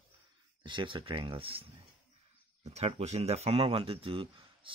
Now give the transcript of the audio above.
The shapes are triangles. The third question, the farmer wanted to